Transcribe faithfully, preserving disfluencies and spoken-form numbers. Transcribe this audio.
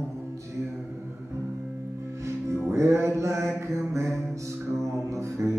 You. You wear it like a mask on the face.